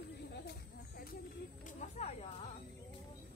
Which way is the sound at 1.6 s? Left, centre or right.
Left.